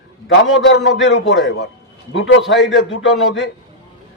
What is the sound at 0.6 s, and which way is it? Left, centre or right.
A man's voice, left.